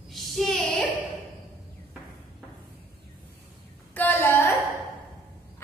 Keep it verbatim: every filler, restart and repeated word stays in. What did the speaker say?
Shape, color.